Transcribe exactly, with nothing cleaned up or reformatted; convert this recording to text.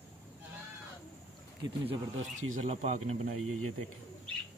कितनी ज़बरदस्त चीज़ अल्लाह पाक ने बनाई है, ये देखें।